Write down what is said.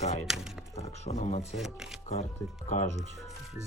Так, що нам на це карти кажуть?